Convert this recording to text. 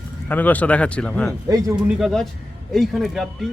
আমি গাছটা দেখাচ্ছিলাম, হ্যাঁ। এই যে উরুনিকা গাছ, এইখানে গ্রাফটিং।